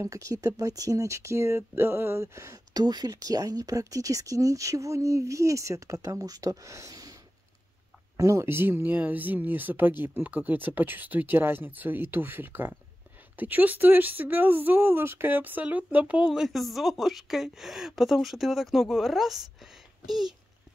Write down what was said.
Какие-то ботиночки, туфельки, они практически ничего не весят, потому что, ну, зимние сапоги, как говорится, почувствуйте разницу, и туфелька. Ты чувствуешь себя Золушкой, абсолютно полной Золушкой, потому что ты вот так ногу раз и